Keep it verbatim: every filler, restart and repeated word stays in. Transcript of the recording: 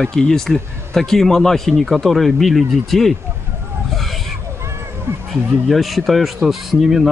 Такие, если такие монахини, которые били детей, я считаю, что с ними надо.